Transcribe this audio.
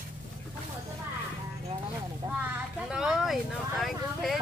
Nói, nó ai cũng thế.